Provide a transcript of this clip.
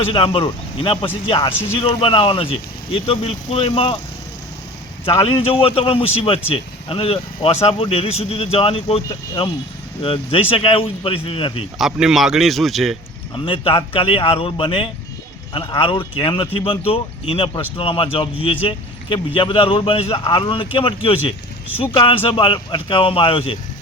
છે ડાંબર રોડ. એના પછી જે આરસીસી રોડ બનાવવાનો છે એ તો બિલકુલ એમાં ચાલીને જવું હોય તો પણ મુસીબત છે અને ઓસાપુર ડેરી સુધી તો જવાની કોઈ આમ જઈ શકાય એવું પરિસ્થિતિ નથી. આપની માગણી શું છે? અમને તાત્કાલિક આ રોડ બને અને આ રોડ કેમ નથી બનતો એના પ્રશ્નોનો અમારે જવાબ જોઈએ છે કે બીજા બધા રોડ બને છે તો આ રોડને કેમ અટક્યો છે, શું કારણસર અટકાવવામાં આવ્યો છે?